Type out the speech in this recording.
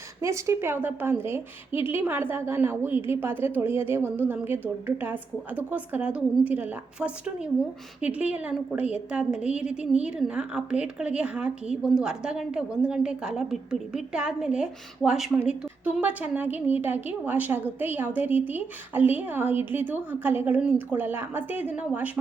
Next tip ಯಾವುದಪ್ಪ ಅಂದರೆ, ಇಡ್ಲಿ ಮಾಡಿದಾಗ ನಾವು ಇಡ್ಲಿ ಪಾತ್ರೆ ತೊಳೆಯೋದೇ ಒಂದು ನಮಗೆ ದೊಡ್ಡ ಟಾಸ್ಕು. ಅದಕ್ಕೋಸ್ಕರ ಅದು ಉಂತಿರಲ್ಲ. ಫಸ್ಟು ನೀವು ಇಡ್ಲಿ ಎಲ್ಲನೂ ಕೂಡ ಎತ್ತಾದಮೇಲೆ ಈ ರೀತಿ ನೀರನ್ನು ಆ ಪ್ಲೇಟ್ಗಳಿಗೆ ಹಾಕಿ ಒಂದು ಅರ್ಧ ಗಂಟೆ 1 ಗಂಟೆ ಕಾಲ ಬಿಟ್ಬಿಡಿ. ಬಿಟ್ಟಾದಮೇಲೆ ವಾಶ್ ಮಾಡಿ, ತುಂಬ ಚೆನ್ನಾಗಿ ನೀಟಾಗಿ ವಾಶ್ ಆಗುತ್ತೆ. ಯಾವುದೇ ರೀತಿ ಅಲ್ಲಿ ಇಡ್ಲಿದು ಕಲೆಗಳು ನಿಂತ್ಕೊಳ್ಳಲ್ಲ. ಮತ್ತು ಇದನ್ನು ವಾಶ್.